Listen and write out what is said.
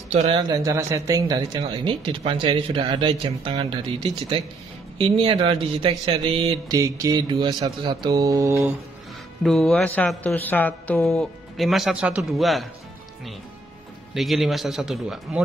Tutorial dan cara setting dari channel ini. Di depan saya ini sudah ada jam tangan dari Digitec. Ini adalah Digitec seri DG211 211 5112. Nih, DG5112.